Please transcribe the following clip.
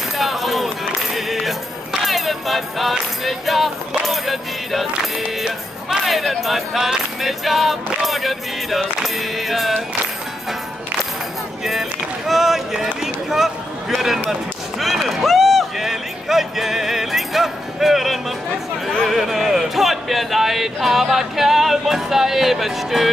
Nach Hause gehen. Meinen Mann kann ich ja morgen wiedersehen. Meinen Mann kann ich ja morgen wiedersehen. Jelinka, Jelinka, hör den Mann stöhnen. Jelinka, Jelinka, hör den Mann stöhnen. Tut mir leid, aber Kerl muss da eben stöhnen.